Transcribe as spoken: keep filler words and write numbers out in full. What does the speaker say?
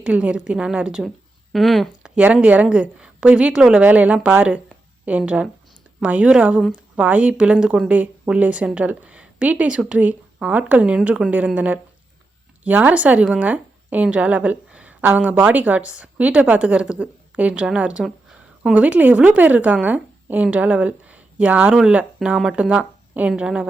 வீட்டில் நிறுத்தினான் அர்ஜுன். ம் இறங்கு இறங்கு, போய் வீட்டில் உள்ள வேலையெல்லாம் பாரு என்றான். மயூராவும் வாயை பிளந்து கொண்டே உள்ளே சென்றாள். வீட்டை சுற்றி ஆட்கள் நின்று கொண்டிருந்தனர். யார் சார் இவங்க என்றாள் அவள். அவங்க பாடி கார்ட்ஸ், வீட்டை பார்த்துக்கிறதுக்கு என்றான் அர்ஜுன். உங்கள் வீட்டில் எவ்வளோ பேர் இருக்காங்க என்றாள் அவள். யாரும் இல்லை, நான் மட்டும்தான் என்றான் அவன்.